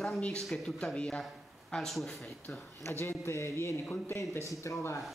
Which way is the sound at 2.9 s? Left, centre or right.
Left.